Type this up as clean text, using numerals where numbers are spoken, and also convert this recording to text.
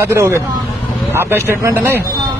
आते रहोगे? आपका स्टेटमेंट है नहीं?